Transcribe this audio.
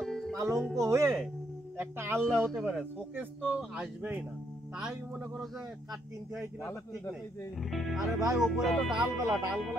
পালঙ্ক হয়ে একটা আলনা হতে পারে, শোকেস তো আসবেই না। তাই মনে করো যে কাঠ কিনতে হয় কিনা ঠিক নেই। আরে ভাই, ওপরে তো ডালপালা, ডালপালা।